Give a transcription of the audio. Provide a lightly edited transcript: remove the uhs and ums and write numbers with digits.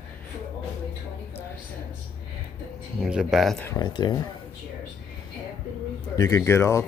There's a bath right there. You could get all